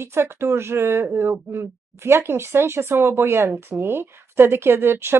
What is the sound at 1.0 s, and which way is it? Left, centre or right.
Speech, right.